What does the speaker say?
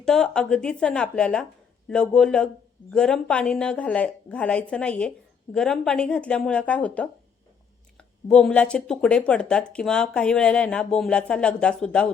तर अगदीच ना आपल्याला लगोलग गरम पाणी न घालायचं नाही आहे. गरम पाणी घातल्यामुळं काय होतं, बोंबलाचे तुकडे पडतात किंवा काही वेळेला आहे ना बोंबलाचा लगदासुद्धा होतो.